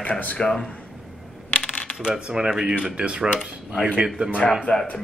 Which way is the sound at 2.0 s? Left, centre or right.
Right.